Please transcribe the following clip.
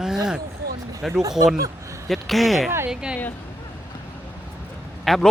าก แล้วดูคนเย็ดแค่ ถ่ายยังไงอะ แอปลบ